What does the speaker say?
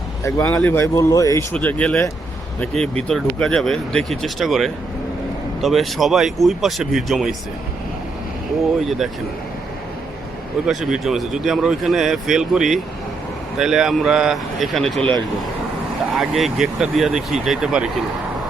এক বাঙালি ভাই বলল এই সোজা গেলে নাকি ভিতরে ঢুকা যাবে, দেখি চেষ্টা করে। তবে সবাই ওই পাশে ভিড় জমাইছে, ওই যে দেখেন ওই পাশে ভিড় জমাইছে। যদি আমরা ওইখানে ফেল করি তাহলে আমরা এখানে চলে আসবো। তা আগে গেটটা দিয়ে দেখি যাইতে পারি কিনা।